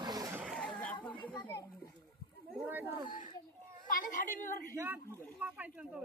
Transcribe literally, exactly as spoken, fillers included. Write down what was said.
পানি।